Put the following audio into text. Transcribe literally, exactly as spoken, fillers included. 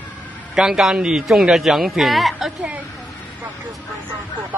刚刚你中的奖品。哎，OK。